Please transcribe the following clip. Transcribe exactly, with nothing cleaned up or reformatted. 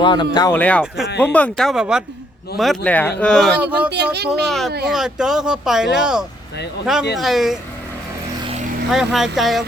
ว่านำเจ้าแล้ว ผมเบิ่งเจ้าแบบว่าเมิดแหละเออ เพราะเพราะเพราะว่าเพราะว่าเจอเข้าไปแล้ว ใส่ทั้ง ออกซิเจน ไอไอหายใจ